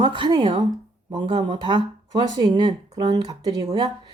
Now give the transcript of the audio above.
명확하네요. 뭔가 뭐 다 구할 수 있는 그런 값들이고요.